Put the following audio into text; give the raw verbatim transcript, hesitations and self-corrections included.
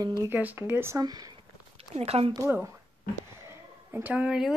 And you guys can get some in the comment below. And tell me where you live.